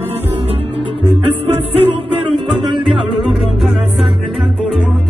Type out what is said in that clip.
Es pasivo, pero cuando el diablo lo toca la sangre le alborota.